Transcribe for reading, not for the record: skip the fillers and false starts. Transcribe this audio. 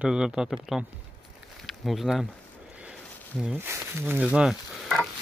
Результаты потом узнаем. Ну, не знаю.